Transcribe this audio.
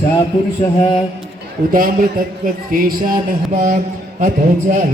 పురుషః ఉదామృతత్వశేషానః అతో.